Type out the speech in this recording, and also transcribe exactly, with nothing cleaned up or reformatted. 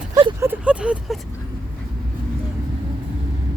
Hadi hadi hadi hadi hadi.